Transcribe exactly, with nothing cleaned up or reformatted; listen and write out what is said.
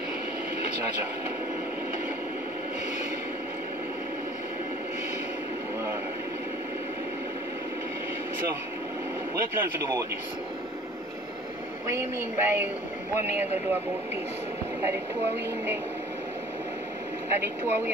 Jaja. Wow. So, what you plan to do about this? What you mean by what me I gonna do about this? Are the two we in there? Are the two we